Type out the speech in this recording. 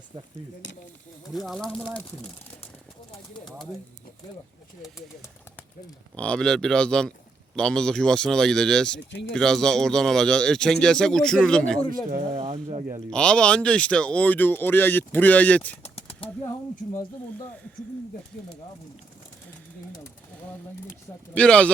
Buraya Allah mı lan hepsini? Abi. Abiler birazdan damızlık yuvasına da gideceğiz. Biraz da oradan alacağız. Erken gelsek uçururdum diyor. İşte anca geliyor. Abi anca işte oydu oraya git buraya git. Ha bir onu uçurmazdım. Onda uçurdum mu bekleyemek abi. O bizi rehin aldı. O kadar yine 2 saat. Biraz.